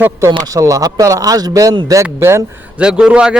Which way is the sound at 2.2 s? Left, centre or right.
Right.